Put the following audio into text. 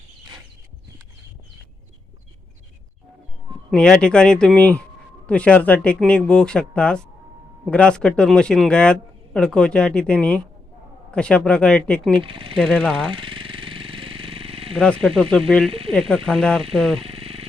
आणि या ठिकाणी तुम्ही तुषारचा टेक्निक बघू शकतास. Grass cutter machine गळ्यात अडकवच्यासाठी त्यांनी कशा प्रकारे टेक्निक केलेला हा. ग्रास कटरचो बेल्ट एका खांद्यावर तर.